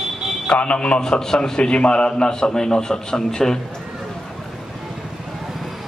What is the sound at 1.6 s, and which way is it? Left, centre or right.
A man's voice, left.